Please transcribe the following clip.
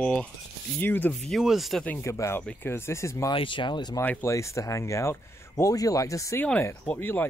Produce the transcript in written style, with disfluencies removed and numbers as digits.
you, the viewers, to think about, because this is my channel, it's my place to hang out. What would you like to see on it? What would you like